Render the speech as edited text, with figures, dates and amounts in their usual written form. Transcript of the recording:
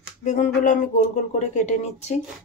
বেগুনগুলো আমি গোল গোল করে কেটে নিচ্ছি।